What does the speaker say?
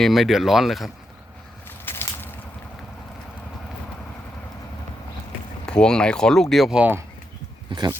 ไม่เดือดร้อนเลยครับ พวงไหนขอลูกเดียวพอ นะครับ